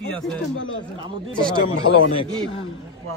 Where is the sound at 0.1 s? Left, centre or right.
Centre.